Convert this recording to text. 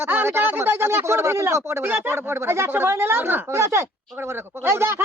আমি টাকা কিন্তু এই যে আমি 100 ভরে নিলাম, ঠিক আছে? এই যে 100 ভরে নিলাম, ঠিক আছে? পকেটে ভরে রাখো। এই যে।